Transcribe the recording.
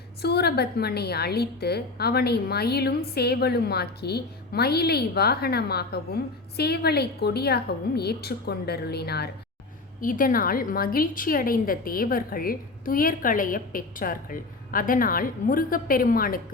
சூரபத்மனை அழித்து அவனை மயிலும் சேவலுமாக்கி மயிலை வாகனமாகவும் சேவலை கொடியாகவும் ஏற்றுக்கொண்டருளினார். இதனால் மகிழ்ச்சியடைந்த தேவர்கள் துயர் களையப் பெற்றார்கள். அதனால் முருகப்பெருமானுக்கு.